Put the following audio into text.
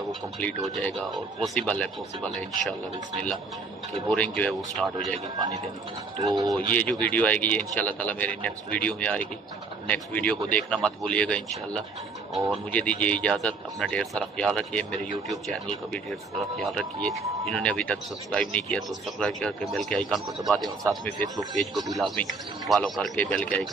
वो कंप्लीट हो जाएगा और पॉसिबल है इंशाअल्लाह बिस्मिल्लाह कि बोरिंग जो है वो स्टार्ट हो जाएगी पानी देने। तो ये जो वीडियो आएगी ये इंशाअल्लाह ताला मेरी नेक्स्ट वीडियो में आएगी। नेक्स्ट वीडियो को देखना मत भूलिएगा इंशाअल्लाह। और मुझे दीजिए इजाज़त, अपना ढेर सारा ख्याल रखिए, मेरे यूट्यूब चैनल का भी ढेर सारा ख्याल रखिए। जिन्होंने अभी तक सब्सक्राइब नहीं किया तो सब्सक्राइब करके बेल के आइकन को दबा दें और साथ में फेसबुक पेज को भी लाजमी फॉलो करके बेल के आइकन।